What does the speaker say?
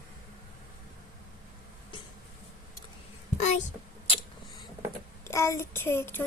Ay. Geldik köye.